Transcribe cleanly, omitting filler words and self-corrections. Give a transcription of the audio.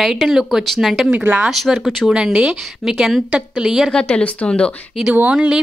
Brayton look వచ్చిందంటే మీకు last వరకు చూడండి, మీకు ఎంత క్లియర్గా తెలుస్తుందో. ఇది ఓన్లీ.